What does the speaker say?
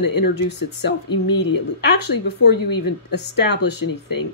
To introduce itself immediately. Actually, before you even establish anything.